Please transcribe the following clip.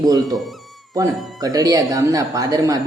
બોલતો, પણ કટડિયા ગામના પાદરમાં.